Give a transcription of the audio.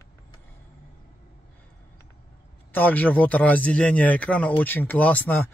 Также вот разделение экрана очень классно.